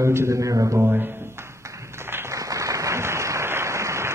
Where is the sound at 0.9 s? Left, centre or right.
Right.